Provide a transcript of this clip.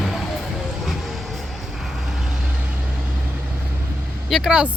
Якраз.